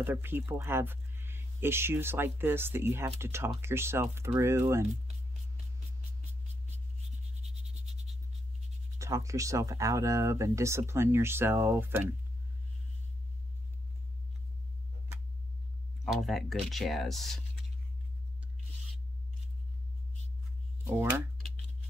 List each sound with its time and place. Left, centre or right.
0.0 s speech: centre
8.9 s speech: centre
16.1 s speech: centre
20.8 s a sound: centre